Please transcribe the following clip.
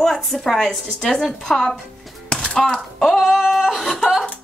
What surprise, just doesn't pop off. Oh!